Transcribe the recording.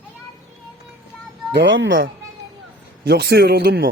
Devam mı? Yoksa yoruldun mu?